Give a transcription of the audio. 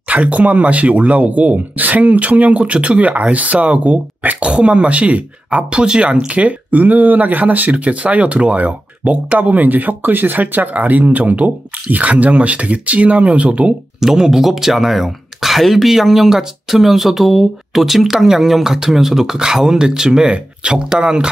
달콤한 맛이 올라오고 생 청양고추 특유의 알싸하고 매콤한 맛이 아프지 않게 은은하게 하나씩 이렇게 쌓여 들어와요. 먹다 보면 이제 혀끝이 살짝 아린 정도? 이 간장 맛이 되게 진하면서도 너무 무겁지 않아요. 갈비 양념 같으면서도 또 찜닭 양념 같으면서도 그 가운데쯤에 적당한